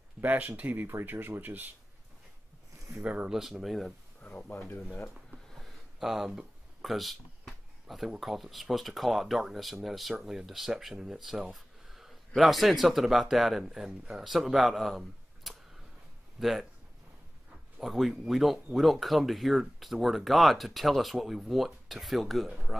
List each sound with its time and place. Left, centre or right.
0.2 s speech: right
3.0 s speech: right
3.3 s speech: centre
4.2 s speech: centre
5.5 s a sound: centre
8.2 s speech: centre
11.5 s a sound: centre
12.4 s speech: centre
17.7 s speech: centre